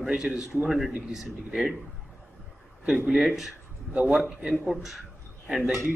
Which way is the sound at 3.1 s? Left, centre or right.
Centre.